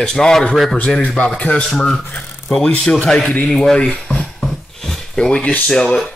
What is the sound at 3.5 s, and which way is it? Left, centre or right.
Drawer open or close, centre.